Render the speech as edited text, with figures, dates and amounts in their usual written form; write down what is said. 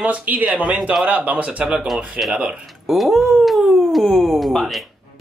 Y de momento ahora vamos a echarlo al congelador. Vale.